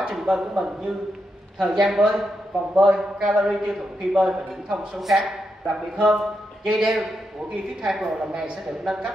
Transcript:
Trình bơi của mình như thời gian bơi, vòng bơi, calorie tiêu thụ khi bơi và những thông số khác. Đặc biệt hơn, dây đeo của Gear Fit 2 Pro lần này sẽ được nâng cấp.